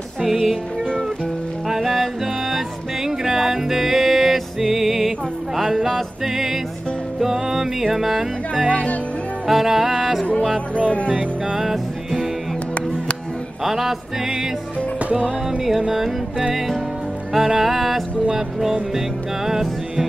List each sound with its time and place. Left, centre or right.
1.7 s music: centre
3.1 s music: centre
8.6 s speech: left
9.5 s music: centre
11.5 s music: centre
13.7 s music: centre
15.9 s music: centre